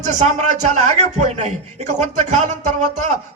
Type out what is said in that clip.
సామ్రాజ్యాలు ఆగిపోయినాయి. ఇక కొంతకాలం తర్వాత.